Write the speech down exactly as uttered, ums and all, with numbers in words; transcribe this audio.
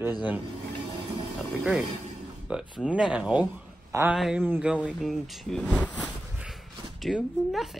Isn't, that'll be great. But for now, I'm going to do nothing.